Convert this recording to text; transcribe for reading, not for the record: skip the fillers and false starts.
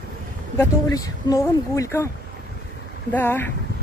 Готовлюсь к новым гулькам. Да.